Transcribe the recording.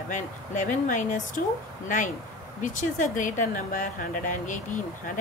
11. 11 minus 2, 9. Which is a greater number? 118.